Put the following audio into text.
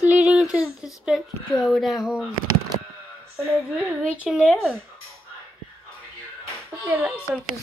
Leading into the dispenser drawer with that hole. When I reach in there, I feel like something's.